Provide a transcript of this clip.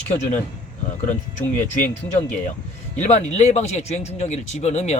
시켜주는 그런 종류의 주행 충전기예요. 일반 릴레이 방식의 주행 충전기를 집어넣으면